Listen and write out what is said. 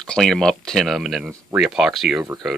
Clean them up, tin them, and then re-epoxy overcoat